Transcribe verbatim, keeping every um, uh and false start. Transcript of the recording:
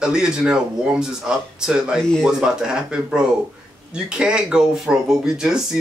Aaliyah Janelle warms us up to like Yeah. what's about to happen, bro. You can't go from what we just see.